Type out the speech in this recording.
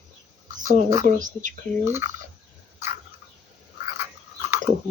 Sonra burasını çıkarıyoruz. Tohum.